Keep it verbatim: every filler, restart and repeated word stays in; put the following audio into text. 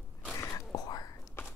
Or.